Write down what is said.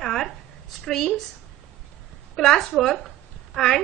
Are streams, classwork and